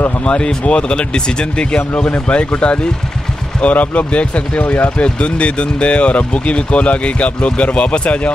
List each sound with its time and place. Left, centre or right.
0.2 s speech: centre
1.8 s speech: left
2.2 s speech: left